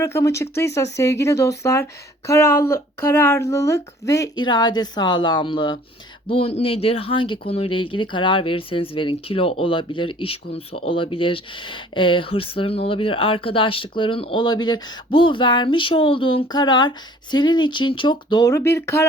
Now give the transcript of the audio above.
Rakamı çıktıysa sevgili dostlar, kararlılık ve irade sağlamlığı. Bu nedir? Hangi konuyla ilgili karar verirseniz verin. Kilo olabilir, iş konusu olabilir, hırsların olabilir, arkadaşlıkların olabilir. Bu vermiş olduğun karar senin için çok doğru bir karar.